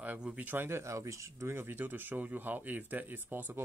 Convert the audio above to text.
I will be trying that. I'll be doing a video to show you how if that is possible.